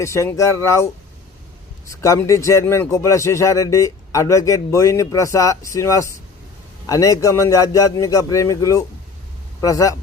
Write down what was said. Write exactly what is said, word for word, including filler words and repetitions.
Shankar Rao, committee chairman Koppula Sesha Reddy, advocate Boini Prasad Srinivas, అనేక మంది ఆధ్యాత్మిక ప్రేమికులు ప్రసా.